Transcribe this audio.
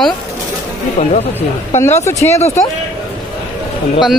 ये 1506 है। 1506 है दोस्तों।